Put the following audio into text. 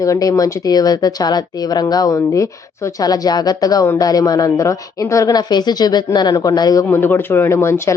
ఎందుకంటే ఈ మంచు తీవ్రత చాలా తీవ్రంగా ఉంది. సో చాలా జాగ్రత్తగా ఉండాలి మనందరం. ఇంతవరకు నా ఫేస్ చూపిస్తున్నాను అనుకున్నారు, ముందు కూడా చూడండి మంచు.